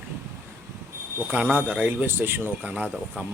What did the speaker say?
ఒక అనాథ రైల్వే స్టేషన్లో ఒక అనాథ, ఒక అమ్మాయి.